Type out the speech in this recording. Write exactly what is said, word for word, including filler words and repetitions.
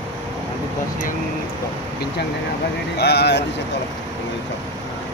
Nanti bos yang bincang dengan abang ini. Ah, nanti saya tahu lah. Jangan risau.